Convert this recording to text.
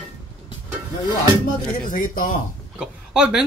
야, 이거 아줌마들이 해도 되겠다. 아,